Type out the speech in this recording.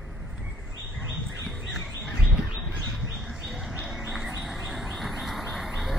(no speech)